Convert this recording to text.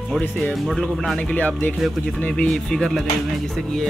और इस मॉडल को बनाने के लिए आप देख रहे हो कि जितने भी फिगर लगे हुए हैं, जैसे कि ये।